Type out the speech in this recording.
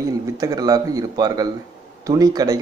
வித்தகர்களாக இருப்பார்கள். துணி கடை.